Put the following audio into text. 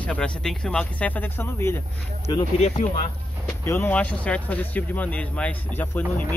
Você tem que filmar o que você vai fazer com essa novilha. Eu não queria filmar. Eu não acho certo fazer esse tipo de manejo, mas já foi no limite.